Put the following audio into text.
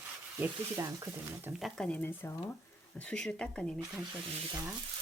예쁘지가 않거든요. 좀 닦아내면서 수시로 닦아내면서 하셔야 됩니다.